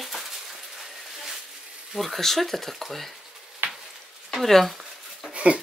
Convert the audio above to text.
Мурка, что это такое? Муренок.